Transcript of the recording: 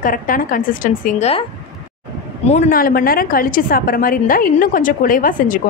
கரெக்டான கன்சிஸ்டன்சிங்க. 3-4 மணி நேரம் கழித்து சாப்பிட்ற மாதிரி இருந்தால் இன்னும் கொஞ்சம் குலைவாக செஞ்சுக்கோங்க.